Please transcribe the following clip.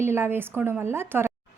ఇలా వేసుకోవడం వల్ల త్వరగా.